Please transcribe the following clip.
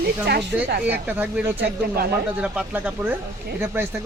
এটার মধ্যে এই একটা থাকবে, এটা হচ্ছে একদম নরমালটা যেটা পাতলা কাপড়ের, এটা প্রাইস থাকবে।